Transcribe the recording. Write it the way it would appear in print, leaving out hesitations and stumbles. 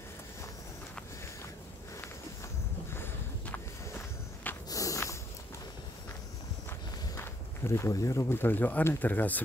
그리고 여러분들 요 안에 들어갔습니다.